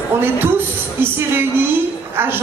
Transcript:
On est tous ici réunis, agents.